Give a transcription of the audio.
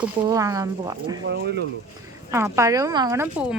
പൂ വാങ്ങാൻ പോവാം. ആ, പഴവും വാങ്ങണം, പൂവും.